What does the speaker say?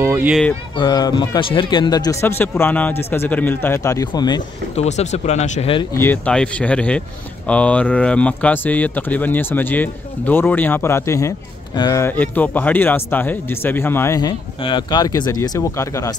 तो ये मक्का शहर के अंदर जो सबसे पुराना जिसका ज़िक्र मिलता है तारीख़ों में, तो वो सबसे पुराना शहर ये ताइफ़ शहर है। और मक्का से ये तकरीबन ये समझिए दो रोड यहाँ पर आते हैं। एक तो पहाड़ी रास्ता है जिससे अभी हम आए हैं कार के ज़रिए से, वो कार का रास्ता।